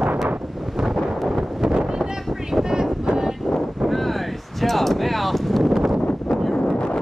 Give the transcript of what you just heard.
You did that pretty fast, bud. Nice job. Now, you're